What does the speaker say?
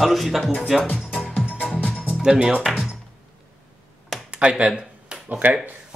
All'uscita cuffia del mio iPad, ok?